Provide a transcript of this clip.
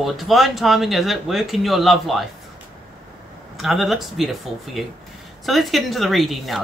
Divine timing is at work in your love life. Now that looks beautiful for you. So let's get into the reading now.